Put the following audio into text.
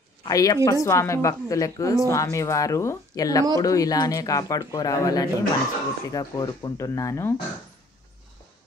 అయ్యప్ప స్వామి భక్తులకు స్వామివారు ఎల్లప్పుడూ ఇలానే కాపాడుకోరావాలని మనస్ఫూర్తిగా కోరుకుంటున్నాను.